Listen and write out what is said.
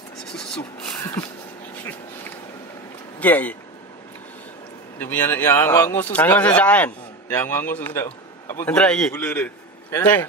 Susu. Okey lagi. Dia punya yang hangus-hangus tu sedap. Hangus sedap kan? Yang hangus tu sedap. Apa gula dia? Eh.